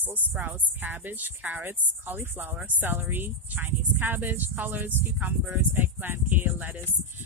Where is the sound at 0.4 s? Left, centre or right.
Right.